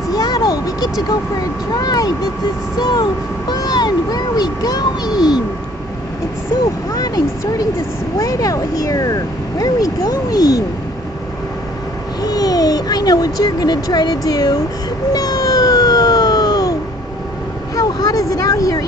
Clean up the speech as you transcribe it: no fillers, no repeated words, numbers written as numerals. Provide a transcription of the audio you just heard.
Seattle. We get to go for a drive. This is so fun. Where are we going? It's so hot. I'm starting to sweat out here. Where are we going? Hey, I know what you're going to try to do. No! How hot is it out here?